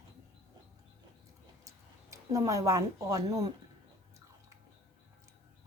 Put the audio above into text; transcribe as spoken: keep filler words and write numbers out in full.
หน่อไม้หวานอ่อนนุ่ม